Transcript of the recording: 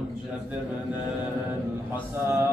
جد بن الحسن.